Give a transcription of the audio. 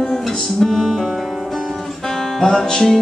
Watching.